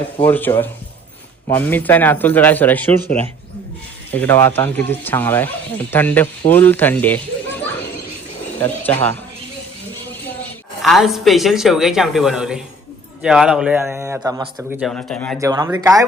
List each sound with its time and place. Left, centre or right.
0.2 s speech: centre
4.1 s speech: centre
8.6 s speech: centre
10.8 s a woman's voice: centre
14.8 s a woman's voice: centre
15.4 s a man's voice: centre